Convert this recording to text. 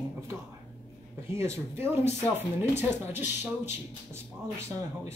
Of God. But he has revealed himself in the New Testament. I just showed you as Father, Son, and Holy